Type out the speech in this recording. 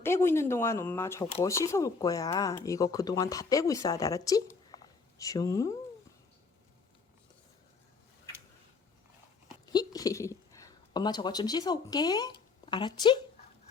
떼고 있는 동안 엄마 저거 씻어올 거야. 이거 그동안 다 떼고 있어야 돼, 알았지? 슝. 엄마 저거 좀 씻어올게. 알았지?